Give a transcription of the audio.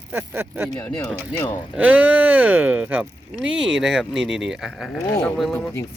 นี่แนว เออครับ นี่นะครับ นี่ อ่ะ โอ้ ลองเบิ่งลองเบิ่ง จริง